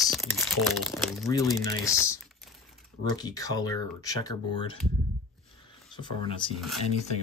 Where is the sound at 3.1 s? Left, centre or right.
Centre.